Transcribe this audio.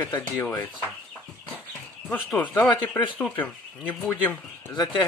Это делается. Ну что ж, давайте приступим. Не будем затягивать.